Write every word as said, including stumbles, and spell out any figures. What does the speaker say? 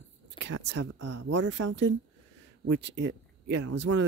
Cats have a water fountain, which it, you know, is one of the